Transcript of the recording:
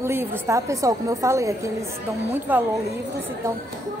Livros, tá, pessoal? Como eu falei, aqui eles dão muito valor a livros, então